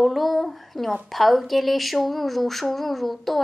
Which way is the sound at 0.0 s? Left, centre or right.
Centre.